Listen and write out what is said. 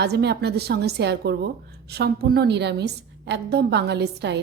আজ আমি আপনাদের সঙ্গে শেয়ার করব সম্পূর্ণ নিরামিষ, একদম বাঙালি স্টাইল।